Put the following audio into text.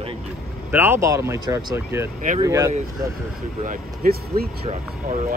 Thank you. But all Bottomly trucks look good. Every one of his trucks are super nice. His fleet trucks are